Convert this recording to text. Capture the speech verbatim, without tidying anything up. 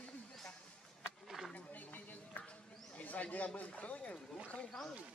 គេស្អីយើងមើលឃើញមើលឃើញហើយ។